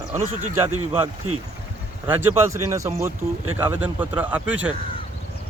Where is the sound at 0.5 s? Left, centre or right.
Centre.